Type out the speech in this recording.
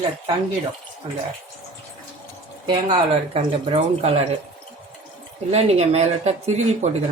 தங்கிடும் அந்த தேங்காவில் இருக்க அந்த ப்ரௌன் கலரு. இல்லை நீங்கள் மேலட்டா திருவி போட்டுக்கிற.